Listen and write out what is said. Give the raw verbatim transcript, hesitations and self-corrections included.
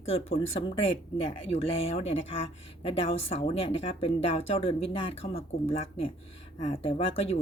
เกิดผลสำเร็จเนี่ยอยู่แล้วเนี่ยนะคะและดาวเสาร์เนี่ยนะคะเป็นดาวเจ้าเรือนวินาศเข้ามากลุ่มรักเนี่ย แต่ว่าก็อยู่